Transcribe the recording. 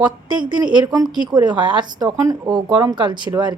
প্রত্যেক দিন এরকম কী করে হয়? আর তখন ও গরমকাল ছিল আর।